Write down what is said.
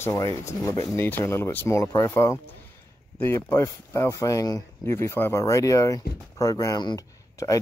So it's a little bit neater and a little bit smaller profile. The both Baofeng UV5R radio programmed to